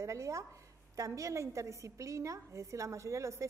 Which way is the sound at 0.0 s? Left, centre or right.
Right.